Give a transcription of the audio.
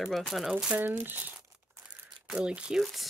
They're both unopened. Really cute.